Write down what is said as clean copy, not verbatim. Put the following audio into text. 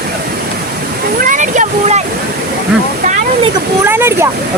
പൂളാനടിക്കാം, പൂളാൻ. താഴെ നിൽക്ക്, പൂളാനടിക്കാം.